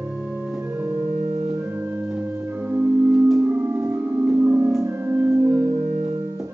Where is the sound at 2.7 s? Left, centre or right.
Right.